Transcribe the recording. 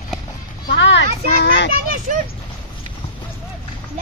5.